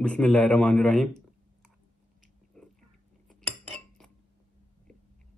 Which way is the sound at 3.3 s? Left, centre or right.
Centre.